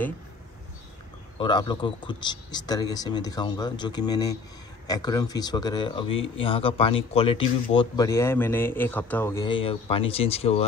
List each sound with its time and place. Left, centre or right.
1.4 s speech: centre
6.1 s speech: left
6.4 s speech: centre